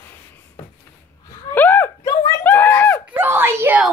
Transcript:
I'm going to destroy you!